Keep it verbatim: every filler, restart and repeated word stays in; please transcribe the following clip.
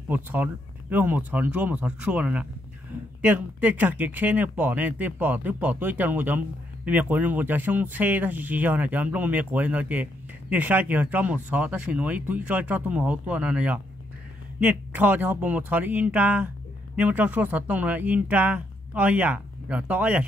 Một草，比如một草桌một草桌了呢。để để chặt cái车呢bỏ呢，để bỏ để bỏ tôi cho我cho美国人我叫胸车，他是学校呢，叫中美国人那些，你杀就找một草，但是侬一堆找找都没好多呢那样，你炒的好不么炒的阴渣，你们找说啥动了阴渣，哎呀，要到哎呀。